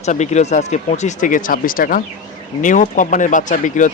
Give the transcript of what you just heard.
বিক্রি হচ্ছে আজকে 25 থেকে 26 টাকা। নিউ হোপ কোম্পানির বাচ্চা বিক্রি হচ্ছে।